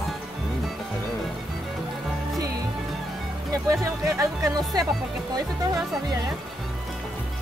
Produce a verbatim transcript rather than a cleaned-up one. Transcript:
Mm, Sí. Me puede decir algo que, algo que no sepa, porque todo eso todo lo sabía ya.